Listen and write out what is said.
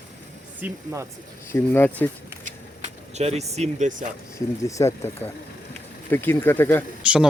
17. 17. Через 70. 70 така. Пекінка така. Шановні.